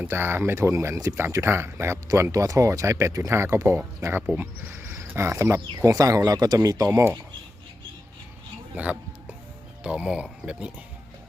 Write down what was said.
จะไม่ทนเหมือน 13.5 นะครับ ส่วนตัวท่อใช้ 8.5 ก็พอนะครับผม สำหรับโครงสร้างของเราก็จะมีตอหม้อ นะครับ ตอหม้อแบบนี้